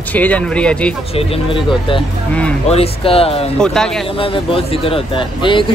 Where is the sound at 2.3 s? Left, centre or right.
Centre.